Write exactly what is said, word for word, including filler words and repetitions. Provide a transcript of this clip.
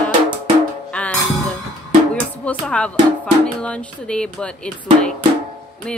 And we were supposed to have a family lunch today, but it's like